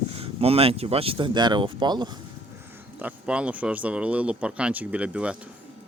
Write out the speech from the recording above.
Моментів, бачите, дерево впало. Так впало, що аж завалило парканчик біля бювету.